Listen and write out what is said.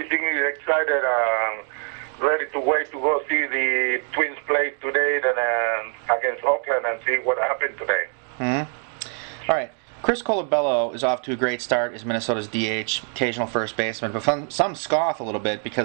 Everything is excited, ready to wait to go see the Twins play today and against Oakland and see what happened today. Mm-hmm. All right. Chris Colabello is off to a great start as Minnesota's DH, occasional first baseman, but some scoff a little bit because